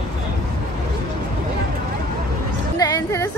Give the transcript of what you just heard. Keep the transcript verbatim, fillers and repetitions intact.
Şimdi enteresan.